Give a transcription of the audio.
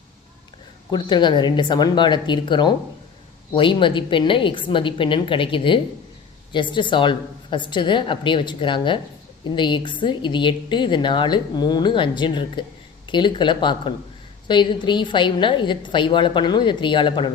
கொடுத்துருக்க அந்த ரெண்டு சமன்பாடை தீர்க்கிறோம். ஒய் மதிப்பென்ன, எக்ஸ் மதிப்பென்னன்னு கிடைக்கிது. Just solve. First இதை அப்படியே வச்சுக்கிறாங்க. இந்த எக்ஸு, இது 8, இது 4, 3, 5ன்னு இருக்குது. கெழுக்களை பார்க்கணும். ஸோ இது 3 5னா இது 5ஆல் பண்ணணும், இது 3ஆல் பண்ணணும்.